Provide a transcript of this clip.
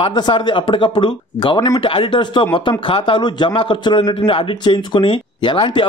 పార్థసారథి అప్పటికప్పుడు government auditors తో మొత్తం ఖాతాలు, జమా ఖర్చులన్నింటినీ ఆడిట్ చేయించుకుని ఎలాంటి